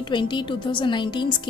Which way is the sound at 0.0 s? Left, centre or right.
Centre.